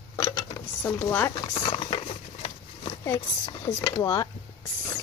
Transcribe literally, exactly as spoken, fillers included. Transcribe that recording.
Some blocks. That's his blocks.